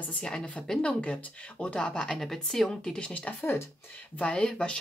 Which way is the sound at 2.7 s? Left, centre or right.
Centre.